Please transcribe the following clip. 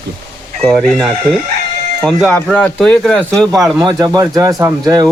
કરી નાખ્યું. આમ તો આપણા તો એક રસોઈ પાળમાં જબરજસ્ત સમજાય.